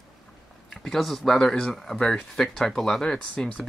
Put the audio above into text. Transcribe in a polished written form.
Because this leather isn't a very thick type of leather, it seems to